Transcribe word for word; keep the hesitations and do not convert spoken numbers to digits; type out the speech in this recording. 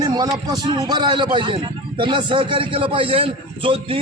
मनापासून उभं राहिलं पाहिजे, त्यांना सहकार्य केलं पाहिजे. जो.